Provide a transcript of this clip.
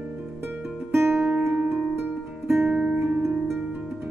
(no speech)